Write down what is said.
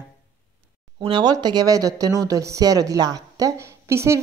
Una volta che avete ottenuto il siero di latte, vi